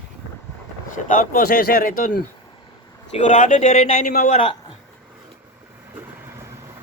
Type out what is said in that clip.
Shout out po, sir, iton. Sigurado, diri na ini mawara.